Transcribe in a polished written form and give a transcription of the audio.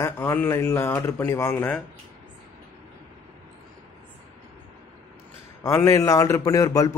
ஆன்லைனில் ஆர்டர் பண்ணி வாங்கினேன். ஆன்லைனில் ஆர்டர் பண்ணி ஒரு பல்ப்.